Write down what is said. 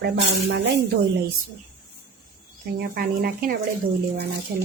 આપણે બાઉલમાં લઈને ધોઈ લઈશું. અહીંયા પાણી નાખીને આપણે ધોઈ લેવાના છે.